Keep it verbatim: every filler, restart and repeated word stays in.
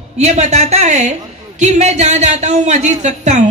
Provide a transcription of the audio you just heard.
ये बताता है कि मैं जहाँ जाता हूँ वहाँ जीत सकता हूँ।